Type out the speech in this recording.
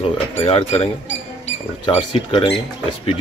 FIR करेंगे और chargesheet करेंगे। एसपी।